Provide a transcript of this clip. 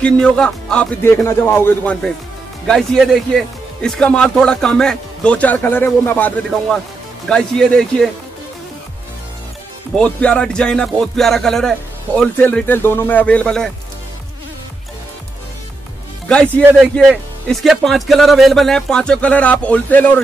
नहीं होगा, आप देखना जब आओगे दुकान पे। गाइस ये देखिए, इसका माल थोड़ा कम है, 2-4 कलर है, वो मैं बाद में दिखाऊंगा। गाइस ये देखिए, बहुत प्यारा डिजाइन है, बहुत प्यारा कलर है, होलसेल रिटेल दोनों में अवेलेबल है। गाइस ये देखिए, इसके 5 कलर अवेलेबल हैं, पांचों कलर आप होलसेल और